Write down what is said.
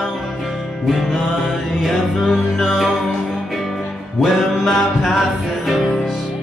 Will I ever know where my path is?